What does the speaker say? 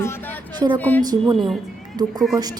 সেরকম জীবনেও দুঃখ কষ্ট।